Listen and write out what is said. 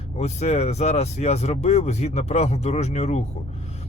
Оце зараз я зробив згідно правил дорожнього руху.